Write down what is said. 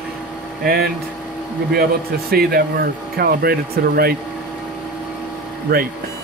And you'll be able to see that we're calibrated to the right rate.